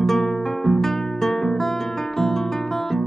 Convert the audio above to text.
(no speech)